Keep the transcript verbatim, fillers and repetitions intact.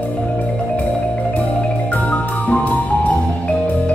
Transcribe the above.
(no speech)